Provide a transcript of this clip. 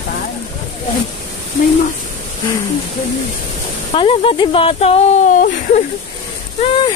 May mas. Hala, pati bata oh.